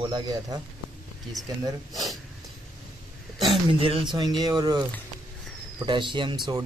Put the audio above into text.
बोला गया था कि इसके अंदर मिनरल्स होंगे और पोटेशियम, सोडियम।